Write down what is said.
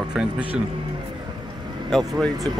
Transmission L3 2.